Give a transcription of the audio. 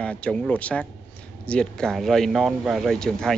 Chống lột xác, diệt cả rầy non và rầy trưởng thành.